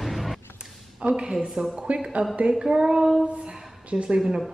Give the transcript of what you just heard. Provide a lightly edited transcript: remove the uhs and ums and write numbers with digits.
Okay, so quick update, girls. Just leaving the